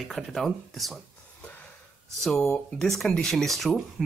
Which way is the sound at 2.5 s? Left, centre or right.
Centre.